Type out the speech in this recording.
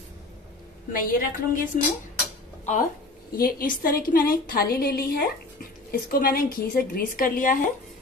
मैं ये रख लूंगी इसमें। और ये इस तरह की मैंने एक थाली ले ली है, इसको मैंने घी से ग्रीस कर लिया है।